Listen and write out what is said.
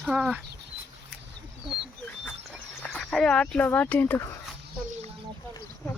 હા, અરે આટલો વાટે તો.